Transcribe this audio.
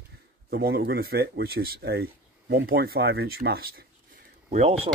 The one that we're going to fit, which is a 1.5 inch mast. We also